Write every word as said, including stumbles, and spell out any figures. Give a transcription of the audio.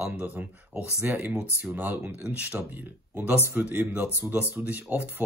Anderem auch sehr emotional und instabil. Und das führt eben dazu, dass du dich oft vor